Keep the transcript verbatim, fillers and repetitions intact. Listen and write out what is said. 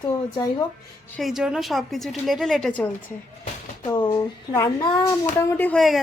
তো যাই হোক, সেই জন্য সব কিছু একটু লেটে লেটে চলছে। তো রান্না মোটামুটি হয়ে গেছে।